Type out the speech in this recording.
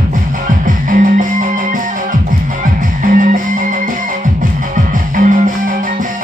(no speech)